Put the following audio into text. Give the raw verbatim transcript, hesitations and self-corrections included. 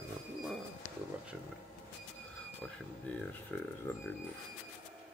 No, zobaczymy. osiem dni jeszcze jest zabiegów.